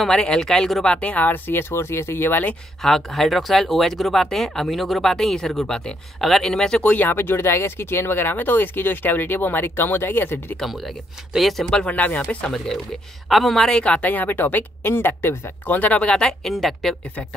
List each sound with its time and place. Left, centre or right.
0.0 s speech: centre
0.8 s speech: centre; by 2.5 s left
2.8 s speech: centre
6.8 s a woman's voice: left
7.1 s speech: left
10.6 s speech: centre
11.7 s a woman's voice: left
12.4 s a woman's voice: centre